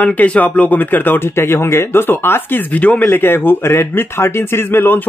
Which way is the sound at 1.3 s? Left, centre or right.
Left.